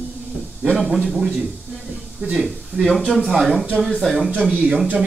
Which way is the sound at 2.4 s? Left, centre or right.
Centre.